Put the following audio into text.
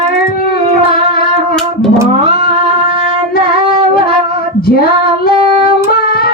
ಮಾನವ ಜಲಮ.